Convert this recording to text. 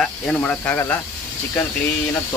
ಏನು ಮಾಡೋಕ್ಕಾಗಲ್ಲ. ಚಿಕನ್ ಕ್ಲೀನಾಗಿ.